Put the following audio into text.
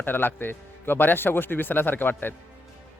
वाटायला लागते किंवा बऱ्याचशा गोष्टी विसरल्यासारख्या वाटत आहेत.